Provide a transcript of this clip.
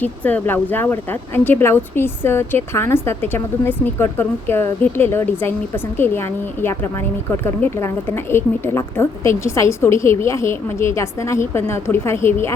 Blouse आवडतात. आणि जे ब्लाऊज पीसचे थान असतात त्याच्यामधूनच मी कट करून घेतलेलं, डिझाईन मी पसंत केली आणि याप्रमाणे मी कट करून घेतलं, कारण का त्यांना 1 मीटर लागतं. त्यांची साईज थोडी हेवी आहे, म्हणजे जास्त नाही पण थोडीफार हेवी आहे.